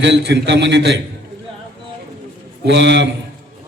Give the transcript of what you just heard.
चिंतामणीताई व.